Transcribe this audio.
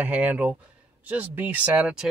Handle. Just be sanitary.